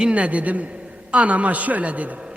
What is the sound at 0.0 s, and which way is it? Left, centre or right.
A man's voice, right.